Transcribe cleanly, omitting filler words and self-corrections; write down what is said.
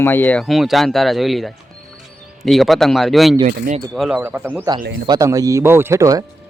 એ હું ચાંદ તારા જોઈ લીધા. એ કે પતંગ મારે જોઈને જોઈને, તો મેં કીધું હલો આપણે પતંગ ઉતાર લઈને. પતંગ હજી બહુ છેટો હે.